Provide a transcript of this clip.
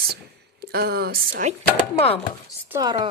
Сай. Мама. Стара.